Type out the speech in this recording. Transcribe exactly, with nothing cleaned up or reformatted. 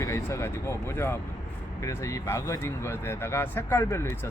있어가지고 모자하고 그래서 이 막아진 것에다가 색깔별로 있어.